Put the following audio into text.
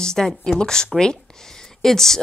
Is that it looks great. It's